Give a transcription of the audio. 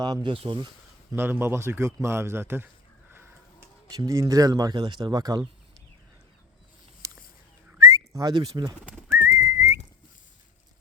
Amcası olur. Bunların babası gök mavi zaten. Şimdi indirelim arkadaşlar, bakalım. Hadi bismillah.